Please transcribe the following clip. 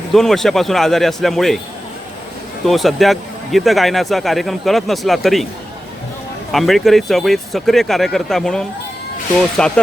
2 वर्षापासून आजारी असल्यामुळे तो सध्या गीतगायनाचा कार्यक्रम करत नसला तरी आंबेडकरी चळवळीत सक्रिय कार्यकर्ता म्हणून तो सातत्य.